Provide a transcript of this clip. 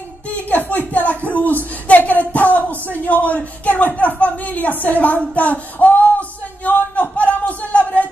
En ti que fuiste a la cruz, decretamos, Señor, que nuestra familia se levanta. Oh, Señor, nos paramos en la brecha.